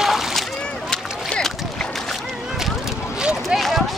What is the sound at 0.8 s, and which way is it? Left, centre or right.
Rowboat, centre.